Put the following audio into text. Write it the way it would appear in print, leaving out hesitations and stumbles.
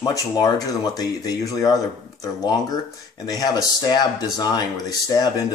Much larger than what they usually are. They're longer, and they have a stab design where they stab into